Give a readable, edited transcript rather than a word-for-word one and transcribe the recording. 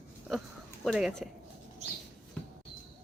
ওহ, পড়ে গেছে।